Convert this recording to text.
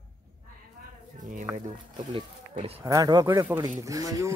એ મેં તકલીફ પડશે. રાંઢવા કોડે પકડી લીધું.